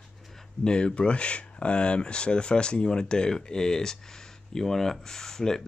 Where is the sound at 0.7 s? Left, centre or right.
Left.